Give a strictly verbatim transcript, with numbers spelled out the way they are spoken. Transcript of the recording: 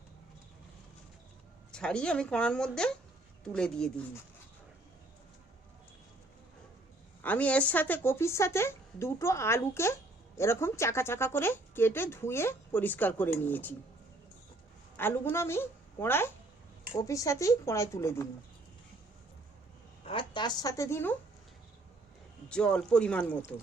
ছাড়িয়ে আমি কড়ার মধ্যে তুলে দিয়ে দিই। আমি এর সাথে কপির সাথে দুটো আলুকে এরকম চাকা চাকা করে কেটে ধুয়ে পরিষ্কার করে নিয়েছি। আলুগুলো আমি কড়ায় কপির সাথেই কড়ায় তুলে দিন, আর তার সাথে দিন জল পরিমাণ মতো।